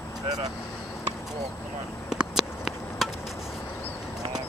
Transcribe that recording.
Better. Four, come on.